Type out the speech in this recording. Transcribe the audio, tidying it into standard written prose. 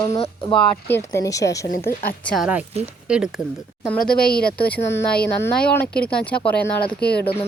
ഒന്ന് വാട്ടിയെടുത്തതിന് ശേഷമാണ് ഇത് അച്ചാറാക്കി എടുക്കുന്നത്. നമ്മളിത് വെയിലത്ത് വെച്ച് നന്നായി നന്നായി ഉണക്കിയെടുക്കാന്ന് വെച്ചാൽ കുറേ നാളത് കേടൊന്നും.